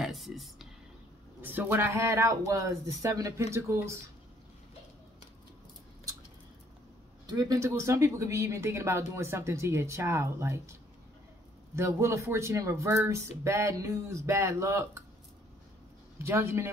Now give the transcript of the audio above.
So what I had out was the Seven of Pentacles, Three of Pentacles. Some people could be even thinking about doing something to your child, like the Wheel of Fortune in reverse, bad news, bad luck, Judgment in